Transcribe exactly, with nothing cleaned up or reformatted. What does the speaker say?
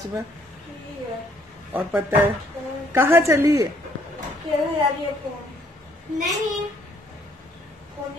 में। और पता है कहाँ चली? नहीं।